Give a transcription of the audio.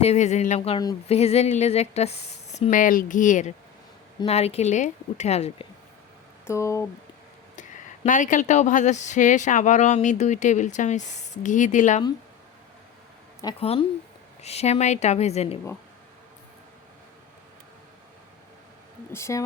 ভেজে নিলাম, কারণ ভেজে নিলে যে একটা স্মেল ঘিয়ের নারকেলে উঠে আসবে। তো নারিকেলটাও ভাজা শেষ, আবারও আমি 2 টেবিল চামচ ঘি দিলাম। এখন সেমাইটা ভেজে নেব।